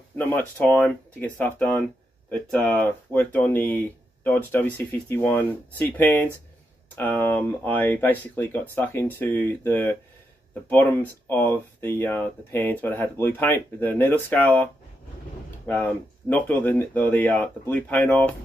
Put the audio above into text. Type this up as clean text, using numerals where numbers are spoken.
Not much time to get stuff done, but worked on the Dodge WC51 seat pans. I basically got stuck into the bottoms of the pans where they had the blue paint with the needle scaler. Knocked all the blue paint off.